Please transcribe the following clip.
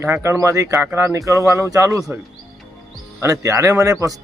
ઢાંકણમાંથી કાંકરા નીકળવાનું ચાલુ થયું અને ત્યારે મને.